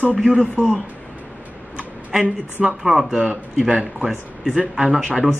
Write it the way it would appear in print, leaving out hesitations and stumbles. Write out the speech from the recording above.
So beautiful. And it's not part of the event quest, is it? I'm not sure. I don't